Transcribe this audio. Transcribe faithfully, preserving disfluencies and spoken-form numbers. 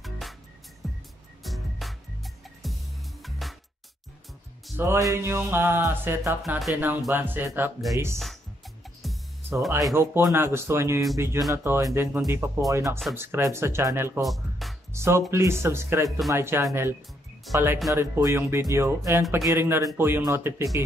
So ayun yung uh, setup natin ng van setup guys. So I hope po nagustuhan nyo yung video na to, and then kung di pa po kayo nakasubscribe sa channel ko, so please subscribe to my channel, palike na rin po yung video and pagiring na rin po yung notification.